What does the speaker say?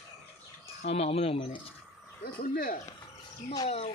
ஆமாம், அமுதம் கம்பெனி. சொல்லு சும்மா.